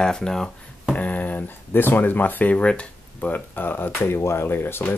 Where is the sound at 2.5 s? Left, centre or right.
Centre.